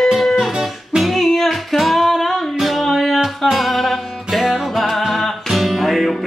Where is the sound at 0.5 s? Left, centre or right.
Centre.